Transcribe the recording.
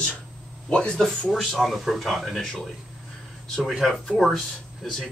What is the force on the proton initially? So we have force is